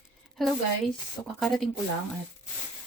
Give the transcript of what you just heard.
Hello guys! So kakarating ko lang at